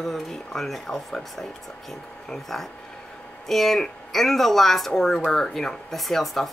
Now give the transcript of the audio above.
On the e.l.f. website, so I can't go wrong with that. And in the last order where, you know, the sale stuff.